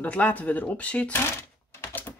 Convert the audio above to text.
Dat laten we erop zitten.